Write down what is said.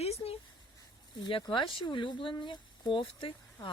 Різні, як ваші улюблені кофти.